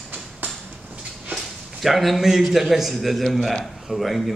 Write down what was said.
将来没有这个事的人嘛，后来。